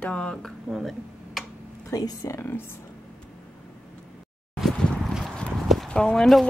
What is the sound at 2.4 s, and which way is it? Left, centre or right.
Speech, left.